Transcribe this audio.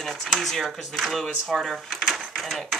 And it's easier because the glue is harder and it